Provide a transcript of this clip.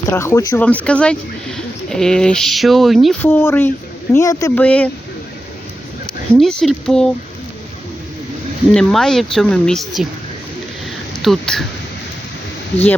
Хочу вам сказати, що ні Фори, ні АТБ, ні Сільпо немає в цьому місті. Тут є.